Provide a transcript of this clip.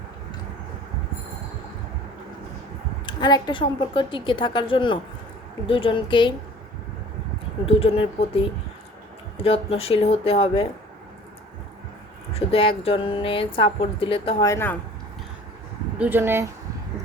আর একটা সম্পর্ক টিকে থাকার জন্য দুজনকেই দুজনের প্রতি যত্নশীল হতে হবে। শুধু একজনে সাপোর্ট দিলে তো হয় না, দুজনে।